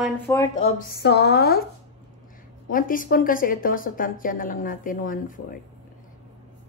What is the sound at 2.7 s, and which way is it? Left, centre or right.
A woman's voice, left.